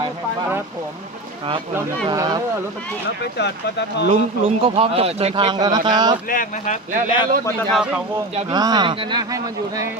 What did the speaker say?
ครับผม ครับผมนะครับ เราไปจอดปตท ลุงก็พร้อมจะเดินทางแล้วนะครับ แรกนะครับ แล้วรถ ปตทเขาวง อย่าวิ่งแซงกันนะ ให้มันอยู่ใน